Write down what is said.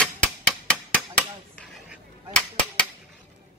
Hi guys, I am.